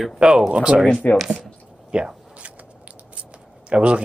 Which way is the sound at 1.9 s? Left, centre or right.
Right.